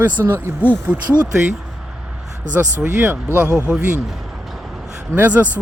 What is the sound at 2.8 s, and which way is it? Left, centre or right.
Speech, centre.